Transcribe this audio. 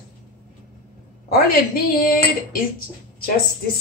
All you need is just this.